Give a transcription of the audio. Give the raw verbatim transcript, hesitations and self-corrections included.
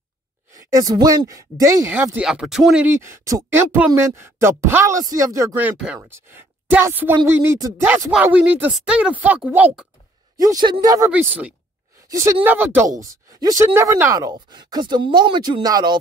It's when they have the opportunity to implement the policy of their grandparents. That's when we need to, that's why we need to stay the fuck woke. You should never be asleep. You should never doze. You should never nod off. 'Cause the moment you nod off,